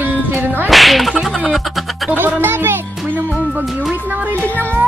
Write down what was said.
Siren, ay, siren. Oh, parang may namuong bagyo. Wait lang rin, tignan mo.